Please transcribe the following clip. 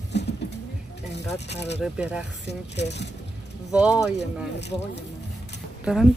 انقدر قراره برقصیم که وای من وای من. دارم.